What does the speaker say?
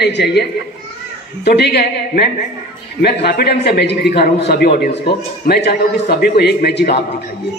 नहीं चाहिए। तो ठीक है मैम, मैं काफी टाइम से मैजिक दिखा रहा हूँ सभी ऑडियंस को। मैं चाहता हूँ कि सभी को एक मैजिक आप दिखाइए।